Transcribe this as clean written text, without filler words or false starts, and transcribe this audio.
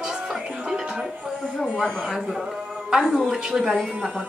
Just fucking did it, huh? Look how white my eyes look. I'm literally burning from that bug.